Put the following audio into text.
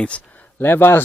Leva as